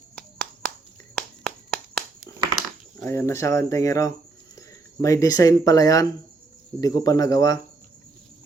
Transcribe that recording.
Ayan na siya, kantingero. May design pala yan. Hindi ko pa nagawa.